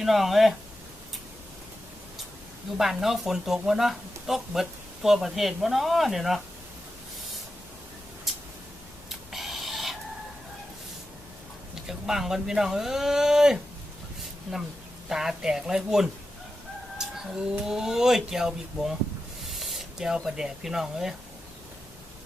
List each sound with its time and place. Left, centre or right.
0.0 s speech: centre
2.7 s speech: centre
8.3 s a sound: centre
9.0 s printer: centre
11.7 s speech: centre
15.1 s speech: centre
17.0 s chicken: centre
17.7 s speech: centre